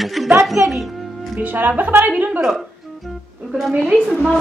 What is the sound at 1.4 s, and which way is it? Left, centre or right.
A woman's voice, right.